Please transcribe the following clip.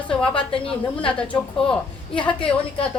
와봤더니 너무나도 좋고 이 학교에 오니까.